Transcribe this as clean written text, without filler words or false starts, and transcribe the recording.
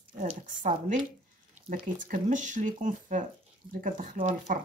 داك الصابلي ما كيتكمش ليكم في ملي كتدخلوها للفران.